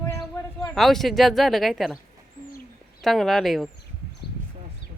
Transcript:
औषध जास्त झालं काय त्याला? चांगलं आलंय बघ.